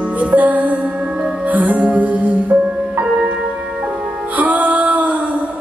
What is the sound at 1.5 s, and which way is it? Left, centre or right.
Music, right.